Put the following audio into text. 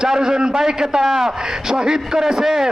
চারজন ভাইকে তারা শহীদ করেছে।